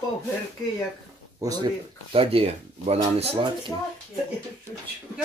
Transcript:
Огірки як После. Та де банани сладкі. Та я шучу.